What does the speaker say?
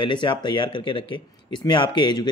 पहले से आप तैयार करके रखें। इसमें आपके एजुकेशन।